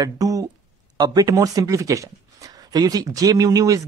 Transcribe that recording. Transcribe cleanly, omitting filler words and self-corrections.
Do a bit more simplification. So you see J mu nu is